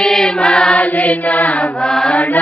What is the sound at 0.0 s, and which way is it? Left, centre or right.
Choir, centre.